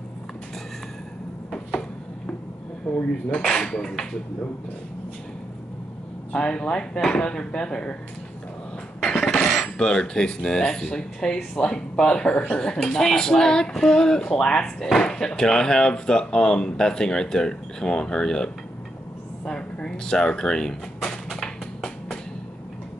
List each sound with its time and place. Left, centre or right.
1.5 s cupboard open or close: centre
2.9 s speech: left
6.3 s speech: left
9.0 s a sound: centre
9.6 s speech: left
21.3 s a sound: centre